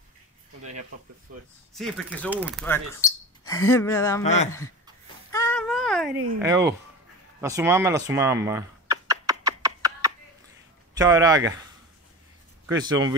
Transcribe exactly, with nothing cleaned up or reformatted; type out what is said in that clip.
Lo devi chiappare per forza. Sì, perché sono unto, ecco. È venuta a me. Eh. Amore! Eh oh, la sua mamma è la sua mamma. Ciao raga. Questo è un video.